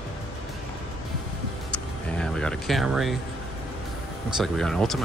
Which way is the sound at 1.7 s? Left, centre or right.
Centre.